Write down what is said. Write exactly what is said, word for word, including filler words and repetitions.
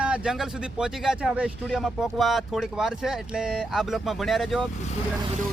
જંગલ સુધી પહોંચી ગયા છે. હવે સ્ટુડિયોમાં પહોંચવા થોડીક વાર છે, એટલે આ બ્લોકમાં બન્યા રહેજો. સ્ટુડિયોનું બધું.